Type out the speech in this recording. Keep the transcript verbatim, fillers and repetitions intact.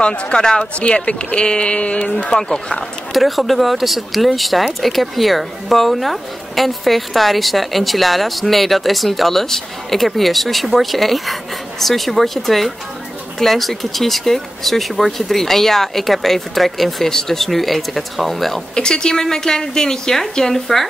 Want cut-out, die heb ik in Bangkok gehaald. Terug op de boot is het lunchtijd. Ik heb hier bonen en vegetarische enchiladas. Nee, dat is niet alles. Ik heb hier sushi bordje één, sushi bordje twee, klein stukje cheesecake, sushi bordje drie. En ja, ik heb even trek in vis, dus nu eet ik het gewoon wel. Ik zit hier met mijn kleine dinnetje, Jennifer.